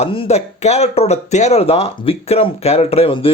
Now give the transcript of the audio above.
அந்த கேரக்டரோட தேடல் தான் விக்ரம் கேரக்டரே வந்து.